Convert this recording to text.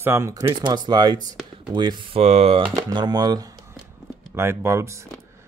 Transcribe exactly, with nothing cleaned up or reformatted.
Some Christmas lights with uh, normal light bulbs.